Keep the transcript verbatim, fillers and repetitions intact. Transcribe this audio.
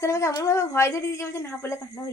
আমাকে এমনভাবে ভয় ধরিয়ে দিয়েছে, বলছে না বলে কান্না হয়ে।